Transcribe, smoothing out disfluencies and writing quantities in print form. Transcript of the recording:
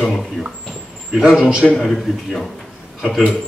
Mon client. Et là, j'enchaîne avec le client. خاطر.